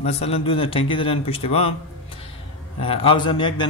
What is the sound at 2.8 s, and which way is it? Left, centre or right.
Speech, centre.